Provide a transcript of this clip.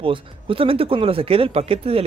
Justamente cuando la saqué del paquete de